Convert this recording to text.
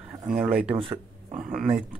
അങ്ങനെയുള്ള ഐറ്റംസ്.